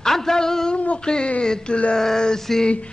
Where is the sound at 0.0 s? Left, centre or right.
Centre.